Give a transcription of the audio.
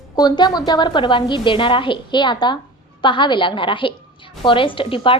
कोणत्या मुद्द्यावर परवानगी देणार आहे हे आता पाहावे लागणार आहे. फॉरेस्ट.